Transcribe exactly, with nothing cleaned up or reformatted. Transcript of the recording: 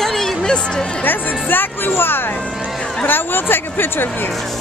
You missed it. That's exactly why. But I will take a picture of you.